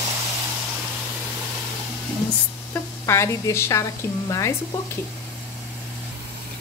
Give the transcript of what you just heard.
Vamos tampar e deixar aqui mais um pouquinho.